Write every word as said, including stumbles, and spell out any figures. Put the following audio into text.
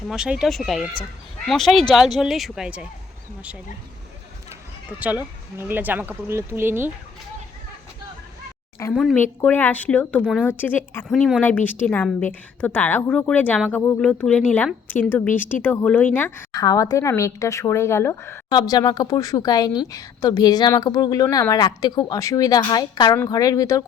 মশারিটাও শুকায় গেছে, মশারি জল ঝরলেই শুকায় যায় মশারি। তো চলো আমি এগুলো জামা কাপড়গুলো তুলে নিই। এমন মেঘ করে আসলো তো মনে হচ্ছে যে এখনই মনে হয় বৃষ্টি নামবে। তো তাড়াহুড়ো করে জামা কাপড়গুলো তুলে নিলাম, কিন্তু বৃষ্টি তো হলোই না। হাওয়াতে না মেঘটা সরে গেল। সব জামা কাপড় শুকায়নি। তো ভেজা জামা কাপড়গুলো না আমার রাখতে খুব অসুবিধা হয়, কারণ ঘরের ভিতর।